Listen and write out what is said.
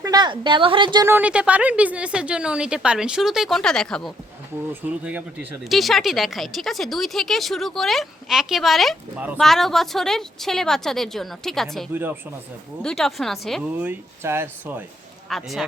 আপনারা ব্যবহারের জন্যও নিতে পারবেন, বিজনেসের জন্যও নিতে পারবেন। শুরুতেই কোনটা দেখাবো? পুরো শুরু থেকে আপনি টি শার্ট। টি শার্টই দেখাই, ঠিক আছে? 2 থেকে শুরু করে একেবারে 12 বছরের ছেলে বাচ্চাদের জন্য, ঠিক আছে? দুইটা অপশন আছে আপু। দুইটা অপশন আছে। 2, 4, 6। আচ্ছা।